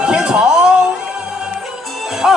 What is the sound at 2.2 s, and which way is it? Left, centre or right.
Speech, centre.